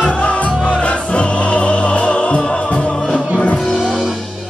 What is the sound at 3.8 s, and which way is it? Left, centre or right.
Music, centre.